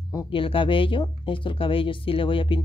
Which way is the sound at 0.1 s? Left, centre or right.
Centre.